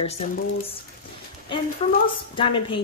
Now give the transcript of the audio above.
Symbols. And for most diamond paintings,